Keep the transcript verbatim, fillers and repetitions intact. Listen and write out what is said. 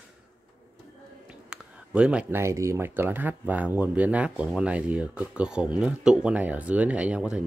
Với mạch này thì mạch class H và nguồn biến áp của con này thì cực cực khủng nữa. Tụ con này ở dưới này anh em có thể.